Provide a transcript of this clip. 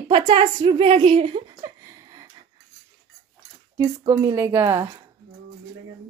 50 रुपया के किसको मिलेगा?